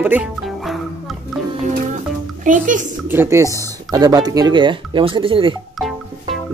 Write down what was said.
Putih? Kritis. Kritis. Ada batiknya juga ya. Ya masukin di sini deh.